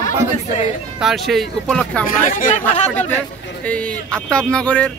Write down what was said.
সম্পাদক হিসেবে তার সেই উপলক্ষে আমরা আজকে হাটপাটিতে এই আফতাবনগরের।